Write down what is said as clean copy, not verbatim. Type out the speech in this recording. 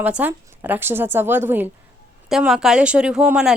नावाचा राक्षसाचा वध होईल. तेव्हा काळेश्वरी हो म्हणाली.